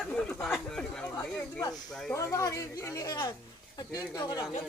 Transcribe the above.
ဒေါသတွေဖြစ်နေအတင်းပြောတာ။